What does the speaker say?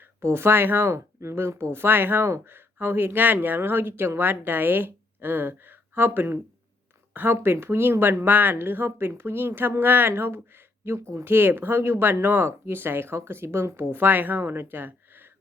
โปรไฟล์เฮาเบิ่งโปรไฟล์เฮา เฮาเฮ็ดงานหยังเฮาอยู่จังหวัดใดเออเฮาเป็นผู้หญิงบ้านๆหรือเฮาเป็นผู้หญิงทำงานเฮาอยู่กรุงเทพเฮาอยู่บ้านนอกอยู่ไสเขาก็สิเบิ่งโปรไฟล์เฮาเนาะจ้ะ